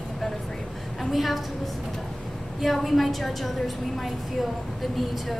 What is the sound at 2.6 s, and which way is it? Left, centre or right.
A woman's voice, centre.